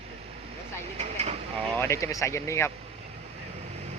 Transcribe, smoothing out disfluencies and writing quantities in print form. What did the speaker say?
เดี๋ยวใส่เย็นนี้เลย อ๋อ เดี๋ยวจะไปใส่เย็นนี้ครับ